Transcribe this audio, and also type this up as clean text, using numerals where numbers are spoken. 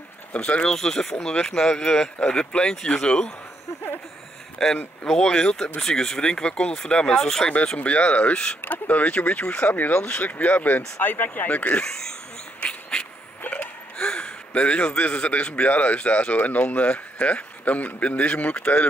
Nou, we zijn inmiddels dus even onderweg naar dit pleintje hier zo. En we horen heel de tijd muziek, dus we denken, waar komt het vandaan? Maar dat is waarschijnlijk bij zo'n bejaardenhuis. Dan weet je een beetje hoe het gaat, Miranda, als je straks bejaard bent. Ah, je bek jij. Dan kun je... Nee, weet je wat het is? Er is een bejaardenhuis daar zo. En dan, hè? Dan in deze moeilijke tijden.